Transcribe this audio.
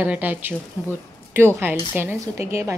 कॅरटाच्यो त्यो खायले तेणें. सो तेगे.